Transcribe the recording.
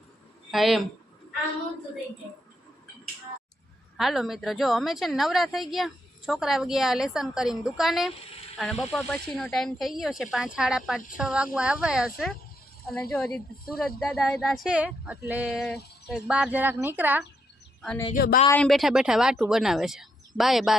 હા, એમ. હાલો મિત્રો, જો અમે છે ને નવરા થઈ ગયા, છોકરા ગયા લેસન કરીને દુકાને અને બપોર પછીનો ટાઈમ થઈ ગયો છે, 5, 5:30, 6 વાગવા આવ્યા હશે. અને જો હજી સુરત દાદા હતા છે, એટલે કંઈક બહાર જરાક નીકળ્યા. અને જો બા અહીં બેઠા બેઠા વાટું બનાવે છે. બાય બા.